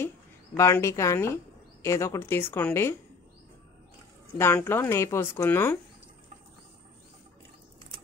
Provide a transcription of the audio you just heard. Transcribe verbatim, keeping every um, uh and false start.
బాండీ కానీ ఏదో ఒకటి తీసుకోండి. దాంట్లో నెయ్యి పోసుకుందాం.